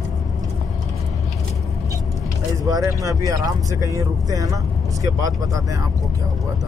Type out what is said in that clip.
इस बारे में अभी आराम से कहीं रुकते हैं ना, उसके बाद बताते हैं आपको क्या हुआ था।